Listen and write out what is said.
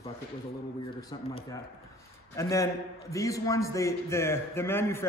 Bucket was a little weird or something like that. And then these ones, the manufacturer.